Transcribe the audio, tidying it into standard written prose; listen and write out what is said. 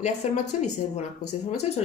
Le affermazioni servono a questo, le affermazioni sono